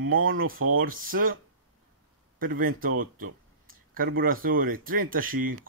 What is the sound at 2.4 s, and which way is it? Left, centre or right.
A man's voice, right.